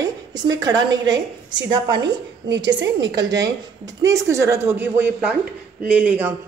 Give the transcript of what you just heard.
इसमें खड़ा नहीं रहे, सीधा पानी नीचे से निकल जाए। जितनी इसकी ज़रूरत होगी वो ये प्लांट ले लेगा।